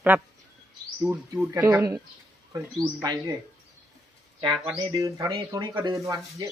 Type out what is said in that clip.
ปรับ จูนกันครับ จูน ค่อยจูนไปเรื่อย จากวันนี้เดินเท่านี้พรุ่งนี้ก็เดินวันเยอะ